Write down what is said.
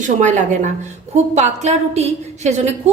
সময় লাগে না। খুব পাতলা রুটি, সেজন্য খুব